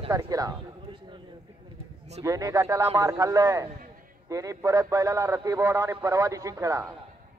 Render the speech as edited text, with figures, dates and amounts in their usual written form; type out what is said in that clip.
तारखेला ज्यांनी गटाला मार खाल्लाय त्यांनी परत बैलाला रती बोर्डा आणि परवा दिवशी खेळा.